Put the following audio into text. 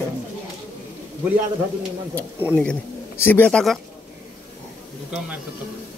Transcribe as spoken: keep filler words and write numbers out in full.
गुलिया के धऽ दू नीमन से। ओनी के नहीं सीबीआई तक।